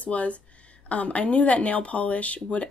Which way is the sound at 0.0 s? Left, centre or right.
Left.